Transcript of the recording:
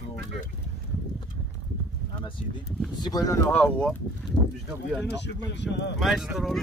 نعم سيدي، السي بوعنونو ها هو المجدوب ديالنا. مايسترو.